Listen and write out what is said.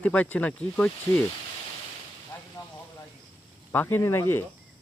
পাচ্ছি না, কি করছি? পাকেনি নাকি?